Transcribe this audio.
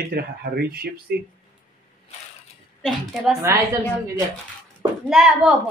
حريف شيبسي. اهدى بس. أنا عايز امسك في ده. لا يا بابا.